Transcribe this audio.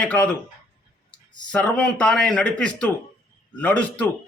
కాదు, సర్వం తానే నడిపిస్తూ నడుస్తూ.